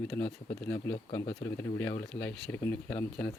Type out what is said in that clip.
मित्रांनो, अशा पद्धतीने आपलं कामकाज चालू. मित्रांनो, व्हिडिओ आवडला तर like, share, comment करा. चॅनल.